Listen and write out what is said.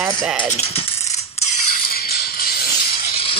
Bad.